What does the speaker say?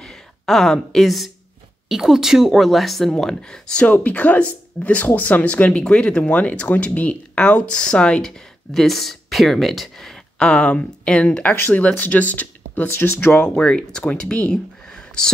is equal to or less than 1. So because this whole sum is going to be greater than 1, it's going to be outside this pyramid. And actually, let's just draw where it's going to be.